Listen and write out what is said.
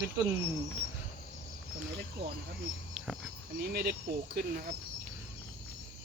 เป็นต้น สมัยแต่ก่อนนะครับนี่ อันนี้ไม่ได้ปลูกขึ้นนะครับ